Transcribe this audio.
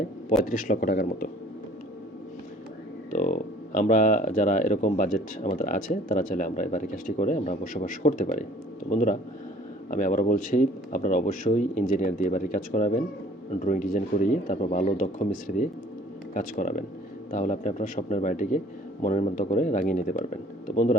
35 লক্ষ টাকার মতো। তো আমরা যারা এরকম বাজেট আমাদের আছে তারা চাইলে আমরা এই বাড়ির কাজটি করে আমরা বসবাস করতে পারি। তো বন্ধুরা, আমি আবারও বলছি, আপনারা অবশ্যই ইঞ্জিনিয়ার দিয়ে বাড়ির কাজ করাবেন, ড্রয়িং ডিজাইন করিয়ে তারপর ভালো দক্ষ মিস্ত্রি দিয়ে কাজ করাবেন, তাহলে আপনি আপনার স্বপ্নের বাড়িটিকে মনের মতো করে রাঙিয়ে নিতে পারবেন। তো বন্ধুরা।